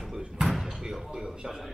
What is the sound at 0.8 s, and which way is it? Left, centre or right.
Speech, centre.